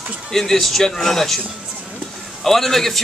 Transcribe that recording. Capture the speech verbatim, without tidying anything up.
In this general election. I want to make a few